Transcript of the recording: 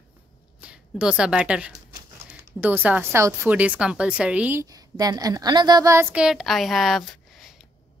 Dosa batter. Dosa, South food is compulsory. Then in another basket I have